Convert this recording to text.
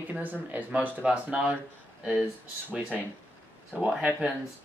Mechanism, as most of us know, is sweating. So what happens